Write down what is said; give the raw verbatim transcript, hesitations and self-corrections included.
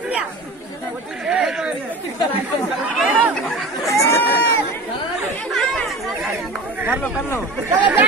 कर लो कर लो।